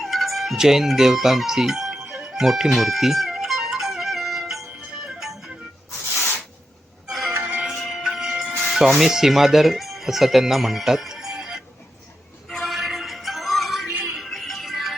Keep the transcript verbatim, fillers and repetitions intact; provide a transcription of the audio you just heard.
जैन देवतांची मोठी मूर्ती. स्वामी सीमाधर असं त्यांना म्हणतात.